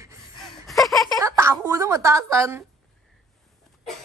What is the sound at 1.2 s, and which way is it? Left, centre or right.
A woman's voice, centre.